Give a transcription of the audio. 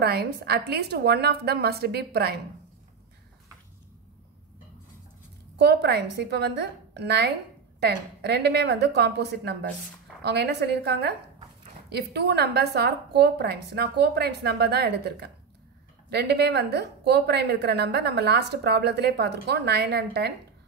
Primes, at least one of them must be prime. Co-primes இப்போ வந்து 9, 10 ரெண்டுமே வந்து காம்போசிட் நம்பர்ஸ். அவங்க என்ன சொல்லியிருக்காங்க? If two numbers are co-primes, நான் கோப்ரைம்ஸ் நம்பர் தான் எடுத்திருக்கேன். ரெண்டுமே வந்து கோப்ரைம் இருக்கிற நம்பர் நம்ம லாஸ்ட் ப்ராப்ளத்திலே பார்த்துருக்கோம், 9 and 10.